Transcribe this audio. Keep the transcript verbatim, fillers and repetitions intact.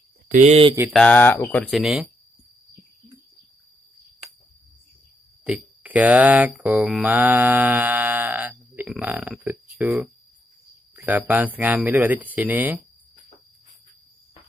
Jadi kita ukur sini tiga koma lima enam tujuh delapan setengah mili berarti di sini.